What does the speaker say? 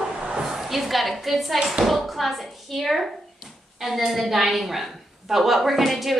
You've got a good sized coat closet here, and then the dining room. But what we're going to do